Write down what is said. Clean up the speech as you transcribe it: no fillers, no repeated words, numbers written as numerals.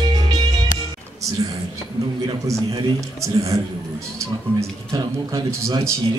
Zirahari. Numbwira ko zihari. Zirahari rwose. Turakomeza igitaramo kandi tuzakire.